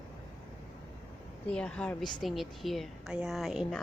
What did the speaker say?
They are harvesting it here. Kaya.